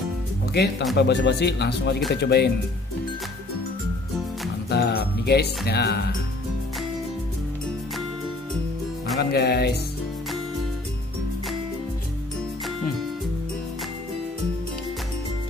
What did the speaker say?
Oke, tanpa basa-basi langsung aja kita cobain. Mantap nih guys. Nah, makan guys.